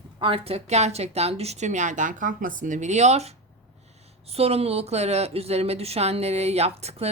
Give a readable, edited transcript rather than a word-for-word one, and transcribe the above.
Artık gerçekten düştüğüm yerden kalkmasını biliyor. Sorumlulukları, üzerime düşenleri, yaptıkları.